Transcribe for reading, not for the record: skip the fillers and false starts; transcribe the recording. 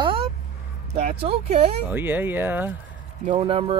That's okay. Oh, yeah, yeah. No number.